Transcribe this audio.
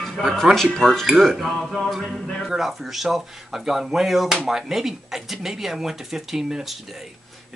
That crunchy part's good. Figure it out for yourself. I've gone way over my, maybe I went to 15 minutes today.